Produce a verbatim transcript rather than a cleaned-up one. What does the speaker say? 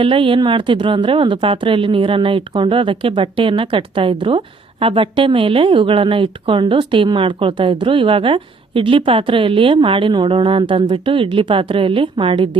ಎಲ್ಲ ಏನು ಮಾಡ್ತಿದ್ರು ಅಂದರೆ, ಒಂದು ಪಾತ್ರೆಯಲ್ಲಿ ನೀರನ್ನು ಇಟ್ಕೊಂಡು ಅದಕ್ಕೆ ಬಟ್ಟೆಯನ್ನು ಕಟ್ತಾ ಇದ್ರು. ಆ ಬಟ್ಟೆ ಮೇಲೆ ಇವುಗಳನ್ನು ಇಟ್ಕೊಂಡು ಸ್ಟೀಮ್ ಮಾಡ್ಕೊಳ್ತಾ ಇದ್ರು. ಇವಾಗ ಇಡ್ಲಿ ಪಾತ್ರೆಯಲ್ಲಿಯೇ ಮಾಡಿ ನೋಡೋಣ ಅಂತಂದ್ಬಿಟ್ಟು ಇಡ್ಲಿ ಪಾತ್ರೆಯಲ್ಲಿ ಮಾಡಿದ್ದೆ.